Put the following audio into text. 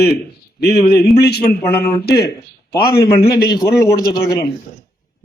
நீதிபதி இம்பீச்மெண்ட் பண்ணணும்ட்டு பார்லிமெண்ட்ல இன்னைக்கு குரல் கொடுத்துட்டு இருக்கிறோம்.